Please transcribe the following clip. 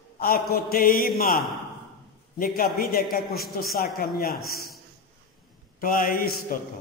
Ако те има, нека биде како што сакам јас. Тоа е истото.